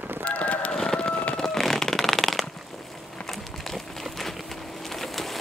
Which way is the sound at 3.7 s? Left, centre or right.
Centre.